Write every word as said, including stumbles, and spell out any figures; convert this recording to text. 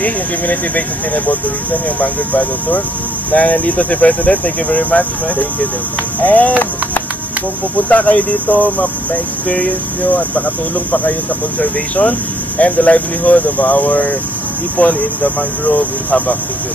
Yung Community-Based Sustainable Tourism, yung Mangrove Paddle Tour. Na nandito si President. Thank you very much, man. Thank you, thank you. And kung pupunta kayo dito, ma- ma-experience nyo at makatulong pa kayo sa conservation and the livelihood of our people in the mangrove in Sabah. Thank you.